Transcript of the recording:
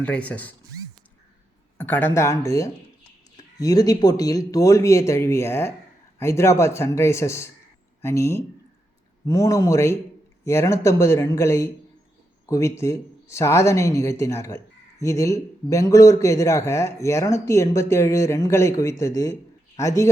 Sunrisers. கடந்த ஆண்டு இறுதிப் போட்டியில் தோல்வியை தழுவிய ஹைதராபாத் சன்ரைசர்ஸ் அணி 3 முறை 250 ரன்களை குவித்து சாதனை நிகழ்த்தினார்கள். இதில் பெங்களூருக்கு எதிராக 287 ரன்களை குவித்தது அதிக.